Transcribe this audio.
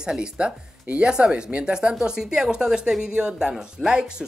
Esa lista. Y ya sabes, mientras tanto, si te ha gustado este vídeo, danos like,